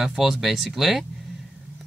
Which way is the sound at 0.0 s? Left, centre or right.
Centre.